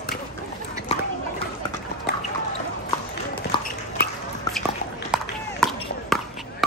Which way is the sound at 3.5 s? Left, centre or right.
Centre.